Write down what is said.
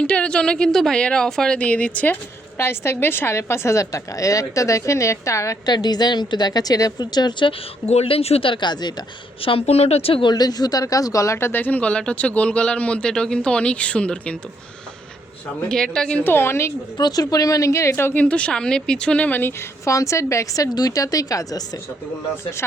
উইন্টারের জন্য কিন্তু ভাইয়ারা অফারে দিয়ে দিচ্ছে। প্রাইস থাকবে ৫,৫০০ টাকা। একটা দেখেন, একটা আর একটা ডিজাইন আমি একটু দেখাচ্ছি। এটা হচ্ছে গোল্ডেন সুতার কাজ, এটা সম্পূর্ণটা হচ্ছে গোল্ডেন সুতার কাজ। গলাটা দেখেন, গলাটা হচ্ছে গোল গলার মধ্যে, এটাও কিন্তু অনেক সুন্দর। কিন্তু ঘেরটা কিন্তু অনেক প্রচুর পরিমাণে ঘের। এটাও কিন্তু সামনে পিছনে মানে front side back side দুইটাতেই কাজ আছে। সাথে ওড়না আছে।